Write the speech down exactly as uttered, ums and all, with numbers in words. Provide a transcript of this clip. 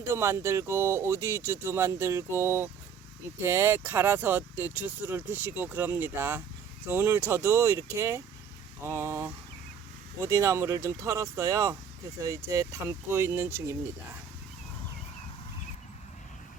도 만들고 오디주도 만들고 이렇게 갈아서 주스를 드시고 그럽니다. 그래서 오늘 저도 이렇게 어, 오디나무를 좀 털었어요. 그래서 이제 담고 있는 중입니다.